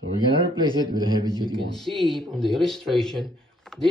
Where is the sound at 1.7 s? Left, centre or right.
Centre.